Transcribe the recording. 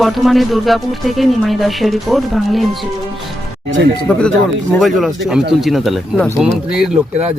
বর্ধমানের দুর্গাপুর থেকে নিমাই দাসের report, Bangla MG news. তোমার মোবাইল চলে আসছে। আমি তুলছি না তাহলে। মুখ্যমন্ত্রীর লোকেরা।